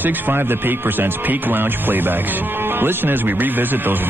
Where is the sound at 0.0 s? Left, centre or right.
Right.